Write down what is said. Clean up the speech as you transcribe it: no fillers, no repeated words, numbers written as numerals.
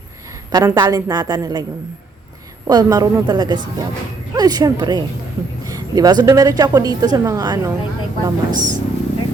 Parang talent na ata nila yun. Well, marunong talaga si Gabby. Ay, syempre. Di ba? So, dumiretso ako dito sa mga ano, lamas.